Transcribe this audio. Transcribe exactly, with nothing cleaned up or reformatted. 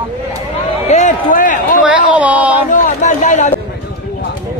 ကဲတွဲ တွဲအော်ပါ နော်အမတ်လိုက်လာ။